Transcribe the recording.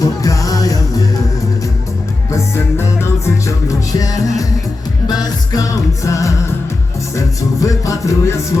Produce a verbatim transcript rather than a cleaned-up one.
Uspokaja mnie. Bezsenne nocy ciągną się bez końca. W sercu wypatruję słońca.